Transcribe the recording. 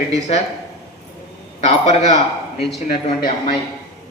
Reddy sir, టాపర్గా నిలిచినటువంటి అమ్మాయి.